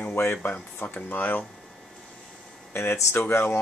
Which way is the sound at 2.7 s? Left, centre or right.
Left.